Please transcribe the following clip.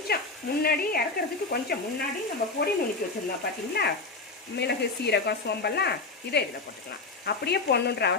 கொஞ்சம் முன்னாடி இறக்குறதுக்கு கொஞ்சம் முன்னாடி நம்ம பொடி நுணுக்கி வச்சுருந்தோம் பார்த்தீங்களா, மிளகு சீரகம் சோம்பெல்லாம் இதை இதில் போட்டுக்கலாம். அப்படியே போடணுன்ற.